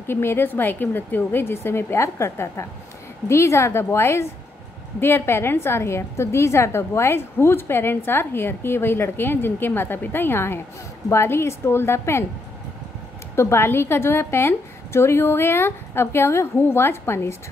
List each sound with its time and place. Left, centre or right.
0.0 s a woman's voice: left
13.4 s a woman's voice: left